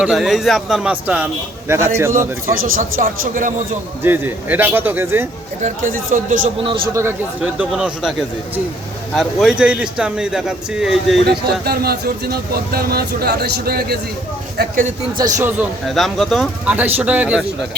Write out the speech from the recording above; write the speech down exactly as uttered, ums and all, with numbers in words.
এই যে আপনার মাছটা আমি দেখাচ্ছি আপনাদেরকে, ছয়শো সাতশো আটশো গ্রাম ওজন। জি জি, এটা কত কেজি? এটার কেজি চোদ্দশো পনেরোশো টাকা কেজি। চোদ্দ পনেরোশো টাকা কেজি। জি। আর ওই যে ইলিশটা আমি দেখাচ্ছি, এই যে ইলিশটা পদ্মার মাছ, অরিজিনাল পদ্মার মাছ, ওটা আঠাইশশো টাকা কেজি, এক কেজি তিন চারশো ওজন। হ্যাঁ, দাম কত? আঠাইশশো টাকা কেজি। আঠাশশো টাকা।